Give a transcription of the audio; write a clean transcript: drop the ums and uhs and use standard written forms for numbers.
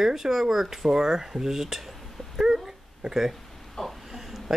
Here's who I worked for. Okay. Oh. I